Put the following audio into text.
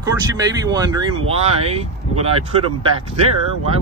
Of course, you may be wondering, why would I put them back there? Why